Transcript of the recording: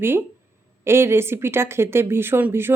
এই রেসিপিটা খেতে ভীষণ ভীষণ।